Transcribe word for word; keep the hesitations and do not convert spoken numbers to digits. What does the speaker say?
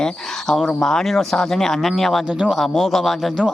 ಅವರು ಮಾಡಿರೋ ಸಾಧನೆ ಅನನ್ಯವಾದದ್ದು, ಅಮೋಘವಾದದ್ದು.